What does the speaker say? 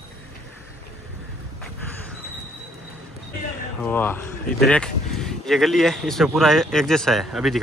वाह, इधर एक ये गली है, इसमें पूरा एक जैसा है। अभी।